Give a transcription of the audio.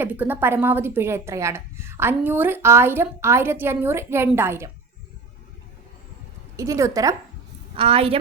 ലഭിക്കുന്ന പരമാവധി പിഴ എത്രയാണ്? 500, 1000, 1500, 2000. ഇതിന്റെ ഉത്തരം 1000.